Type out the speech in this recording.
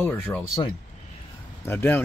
Colors are all the same. Now down